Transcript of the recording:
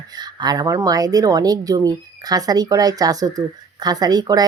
আর আমার মায়েদের অনেক জমি, খাসারি কড়ায় চাষ হতো, খাসারি কড়ায়।